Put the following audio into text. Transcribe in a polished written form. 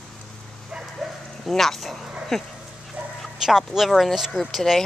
Nothing. Chopped liver in this group today,